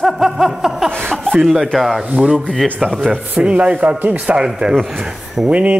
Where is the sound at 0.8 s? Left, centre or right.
Centre.